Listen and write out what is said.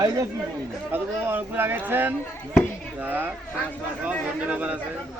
সাধু বাবা অনেকগুলো আগেছেন। যাক, ব্যাপার আছে।